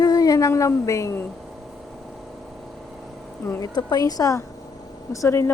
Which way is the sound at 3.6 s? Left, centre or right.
Left.